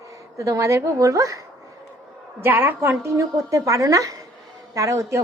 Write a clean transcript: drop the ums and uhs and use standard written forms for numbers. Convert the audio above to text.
তো তোমাদেরকেও বলবো, যারা কন্টিনিউ করতে পারো না তারা অতি।